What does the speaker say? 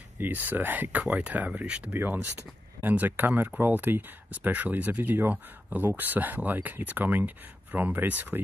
is quite average, to be honest. And the camera quality, especially the video, looks like it's coming from basically